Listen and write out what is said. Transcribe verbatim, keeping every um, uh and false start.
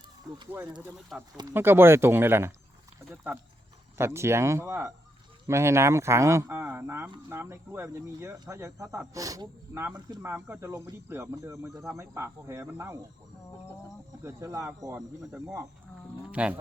ลูกกล้วยเนี่ยเขาจะไม่ตัดตรง มันก็บ่ได้ตรงเลยล่ะนะ เขาจะตัด ตัดเฉียง เพราะว่า ไม่ให้น้ำมันขัง อ่าน้ำน้ำในกล้วยมันจะมีเยอะ ถ้าอยากถ้าตัดตรงปุ๊บน้ำมันขึ้นมามันก็จะลงไปที่เปลือกเหมือนเดิมมันจะทำให้ปากแผลมันเน่า เกิดเชื้อราก่อนที่มันจะงอก นั่น